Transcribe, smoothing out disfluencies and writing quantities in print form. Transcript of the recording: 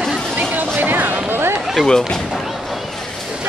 Make it all the way down, will it? It will.